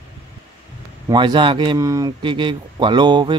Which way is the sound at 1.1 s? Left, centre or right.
Centre.